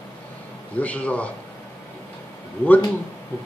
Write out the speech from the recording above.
This is a wooden